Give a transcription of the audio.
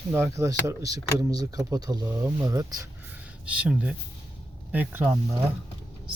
Şimdi arkadaşlar, ışıklarımızı kapatalım. Evet. Şimdi ekranda.